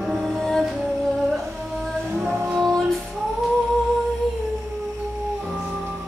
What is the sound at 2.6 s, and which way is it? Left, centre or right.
Music, centre.